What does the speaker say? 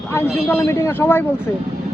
আইন শৃঙ্খলা মিটিংয়ে সবাই বলছে।